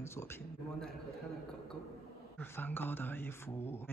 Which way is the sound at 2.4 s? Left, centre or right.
Centre.